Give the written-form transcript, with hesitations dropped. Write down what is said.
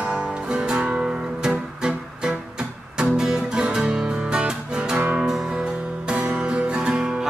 (no speech)